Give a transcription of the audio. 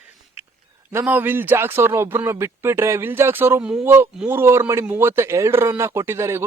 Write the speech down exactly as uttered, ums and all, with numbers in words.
ನಮ್ಮ will Jacks ಅವ್ರನ್ನ ಒಬ್ರನ್ನ ಬಿಟ್ಬಿಟ್ರೆ, will Jacks ಅವರು ಮೂವ ಮೂರು ಓವರ್ ಮಾಡಿ ಮೂವತ್ತ ಎರಡು ರನ್ನ ಕೊಟ್ಟಿದ್ದಾರೆ.